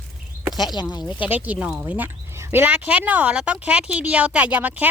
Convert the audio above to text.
แคะยังไงไว้จะได้กี่หน่อไว้เนี่ย เวลาแคะหน่อเราต้องแคะทีเดียวแต่อย่ามาแคะ